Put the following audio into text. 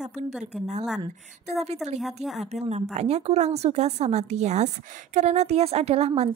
Pun berkenalan, tetapi terlihatnya Abel nampaknya kurang suka sama Tias karena Tias adalah mantan.